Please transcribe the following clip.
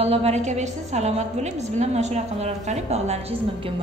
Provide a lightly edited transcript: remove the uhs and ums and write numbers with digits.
Alloh baraka bersin, salomat bo'ling. Biz bilan mana shu raqamlar orqali bog'lanishingiz mumkin.